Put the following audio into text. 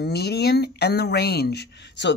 Median and the range. So